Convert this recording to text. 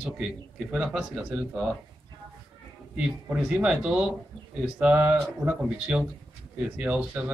Hizo que fuera fácil hacer el trabajo. Y por encima de todo está una convicción que decía Oscar.